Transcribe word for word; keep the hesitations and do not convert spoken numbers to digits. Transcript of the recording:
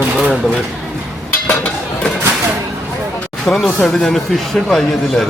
എന്താ വേണ്ടത്? ഇത്രയും ദിവസമായിട്ട് ഞാൻ ഫിഷ് ട്രൈ ചെയ്തില്ലായിരുന്നു.